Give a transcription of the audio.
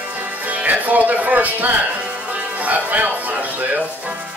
And for the first time, I found myself.